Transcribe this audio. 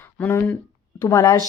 म्हणून तुम्हाला.